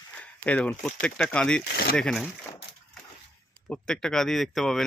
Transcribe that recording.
এই দেখুন, প্রত্যেকটা কাঁদি দেখে নেন, প্রত্যেকটা কাঁদি দেখতে পাবেন।